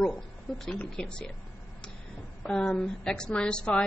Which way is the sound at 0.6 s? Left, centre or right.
Centre.